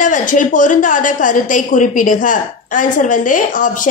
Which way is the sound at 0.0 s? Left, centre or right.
Left.